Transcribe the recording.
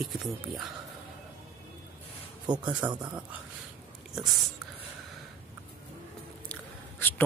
இருக்குதுங்க. ஃபோக்கஸ் ஆகுதா? எஸ்.